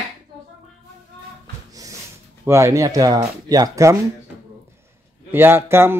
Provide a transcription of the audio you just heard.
Wah, ini ada piagam. Piagam.